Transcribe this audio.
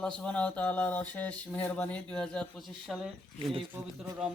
আল্লাহ সুবহানাহু ওয়া তাআলার অশেষ মেহেরবানি 2025 সালে এই পবিত্র।